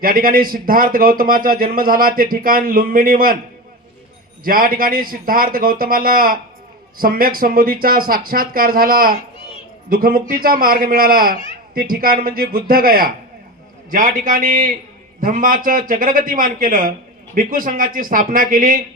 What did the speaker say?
ज्या ठिकाणी सिद्धार्थ गौतमाचा जन्म झाला ते ठिकाण लुंबिनी वन. ज्या ठिकाणी सिद्धार्थ गौतमाला सम्यक संबोधीचा साक्षात्कार झाला, दुःखमुक्तीचा मार्ग मिळाला, ते ठिकाण म्हणजे बुद्धगया. ज्या ठिकाणी धम्माचं चक्रगतिमान केलं, भिक्खू संघाची स्थापना केली.